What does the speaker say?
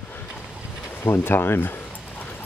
One time.